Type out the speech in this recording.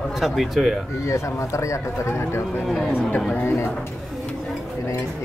Cabai hijau ya? Iya, sama teri ada terinya, ada apa ini sedap ini. Ini.